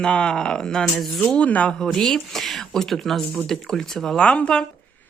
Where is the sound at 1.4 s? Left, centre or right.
Centre.